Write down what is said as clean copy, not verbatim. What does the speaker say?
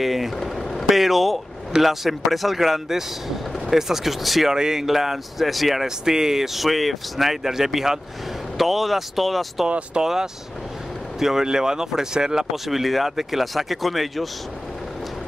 Pero las empresas grandes, estas que CR England, CRST, Swift, Snyder, JB Hunt, todas, todas, todas, todas, le van a ofrecer la posibilidad de que la saque con ellos.